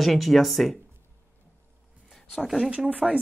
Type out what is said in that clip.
Gente ia ser. Só que a gente não faz.